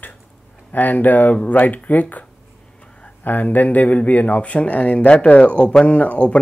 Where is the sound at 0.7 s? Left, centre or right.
Left.